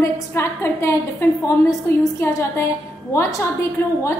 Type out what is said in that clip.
Extract करते हैं, different form में उसको यूज किया जाता है। वॉच आप देख लो, वॉच।